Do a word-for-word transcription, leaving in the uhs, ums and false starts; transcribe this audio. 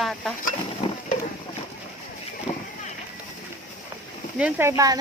าตร ยืนใส่บาตร.